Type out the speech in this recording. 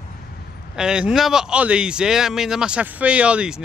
And there's another Ollie's here. That means I must have three Ollies.